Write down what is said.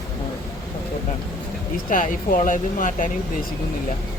സപ്പോർട്ടാണ്. ഈ ഫോളോ ചെയ്ത് മാറ്റാൻ ഉദ്ദേശിക്കുന്നില്ല.